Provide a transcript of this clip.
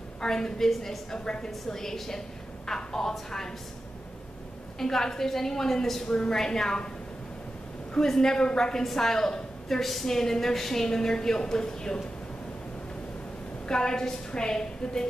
Are in the business of reconciliation at all times. And God, if there's anyone in this room right now who has never reconciled their sin and their shame and their guilt with you, God, I just pray that they